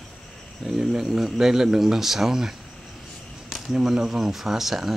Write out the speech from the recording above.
Đây là đường đằng sau này, nhưng mà nó vẫn phá sáng.